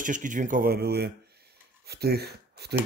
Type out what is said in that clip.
Ścieżki dźwiękowe były w tych.